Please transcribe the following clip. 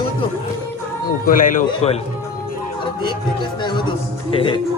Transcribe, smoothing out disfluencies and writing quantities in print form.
उकल आयलो उकल.